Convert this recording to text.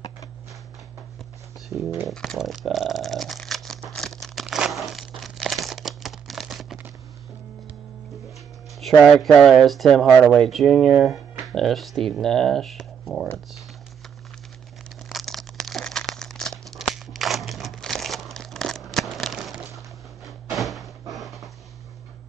2 of 25. Tricolor is Tim Hardaway Jr. There's Steve Nash. Moritz.